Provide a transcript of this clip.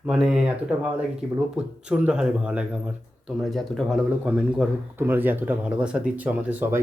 মানে এতটা ভালো লাগে কী বলবো, প্রচণ্ড হারে ভালো লাগে আমার। তোমরা যে এতটা ভালো ভালো কমেন্ট করো, তোমরা যে এতটা ভালোবাসা দিচ্ছ আমাদের সবাই।